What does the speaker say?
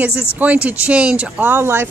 Is it's going to change all life.